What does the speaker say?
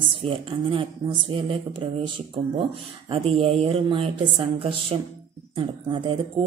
അങ്ങനെ അറ്റ്മോസ്ഫിയറിലേക്ക് പ്രവേശിക്കുമ്പോൾ അത് എയറുമായിട്ട് സംഘർഷം നടക്കും, അതായത്.